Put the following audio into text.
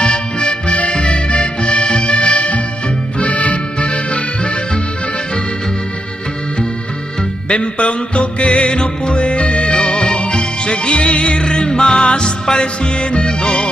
Ven pronto que no puedo seguir más padeciendo.